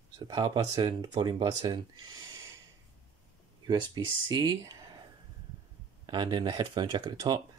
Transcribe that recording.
So power button, volume button, USB-C, and then a headphone jack at the top.